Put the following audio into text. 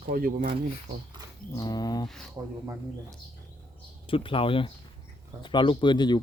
คออยู่ประมาณนี้นะคอ อ๋อ คออยู่ประมาณนี้เลย ชุดเพลาใช่ไหม ครับ เพลาลูกปืนจะอยู่